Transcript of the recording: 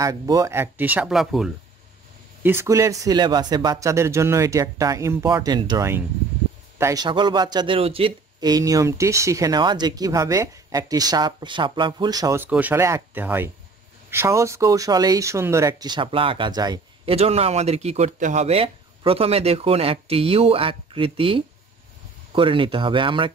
আঁকবো একটি শাপলা ফুল। স্কুলের সিলেবাসে বাচ্চাদের জন্য এটি একটা ইম্পর্টেন্ট ড্রয়িং, তাই সকল বাচ্চাদের উচিত এই নিয়মটি শিখে নেওয়া যে কিভাবে একটি শাপলা ফুল সহজ কৌশলে আঁকতে হয়। সহজ কৌশলেই সুন্দর একটি শাপলা আঁকা যায়। এজন্য আমাদের কি করতে হবে, প্রথমে দেখুন একটি ইউ আকৃতি করে নিতে হবে। আমরা।